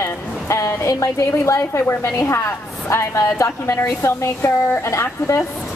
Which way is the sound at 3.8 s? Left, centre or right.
Left.